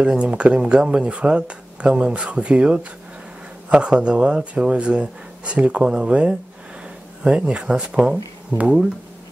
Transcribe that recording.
אלה נמכרים גם בנפרד, גם עם זכוכיות, אחלה דבר, תראו איזה סיליקון עבה, ונכנס פה בול.